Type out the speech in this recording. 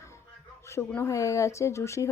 শুকনো হয়ে গেছে, জুসি।